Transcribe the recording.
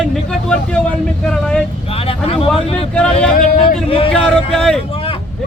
निकटवर्तीय वाल्मिक कराड आहेत आणि वाल्मिक कराड या घटनेतील मुख्य आरोपी आहे.